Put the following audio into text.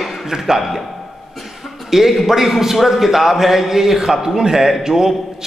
लटका दिया। एक बड़ी खूबसूरत किताब है, ये एक खातून है जो।